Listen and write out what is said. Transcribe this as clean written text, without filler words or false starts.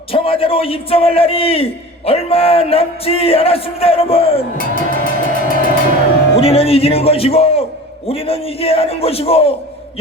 청와대로 입성할 날이 얼마 남지 않았습니다, 여러분. 우리는 이기는 것이고 우리는 이겨야 하는 것이고.